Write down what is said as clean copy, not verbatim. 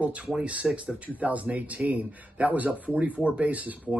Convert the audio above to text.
26th of 2018. That was up 44 basis points.